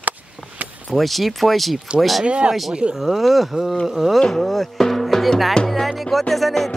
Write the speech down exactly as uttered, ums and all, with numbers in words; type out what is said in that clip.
પોશી પોશી પોશી પોશી, ઓહો ઓહો, હજી નાની નાની ગોતે છે ને.